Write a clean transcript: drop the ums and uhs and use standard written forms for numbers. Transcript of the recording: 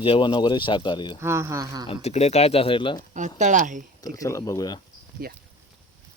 जेवण वगैरे शाकाहारी. हा हा हा आणि तिकडे काय त्या साईडला? तळ आहे. तर चला बघूया. या.